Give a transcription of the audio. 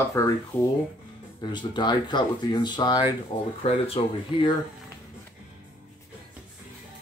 Very cool. There's the die cut with the inside, all the credits over here.